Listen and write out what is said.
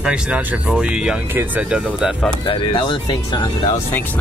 Frank Sinatra for all you young kids that don't know what that fuck that is. That wasn't Frank Sinatra, that was Frank Sinatra.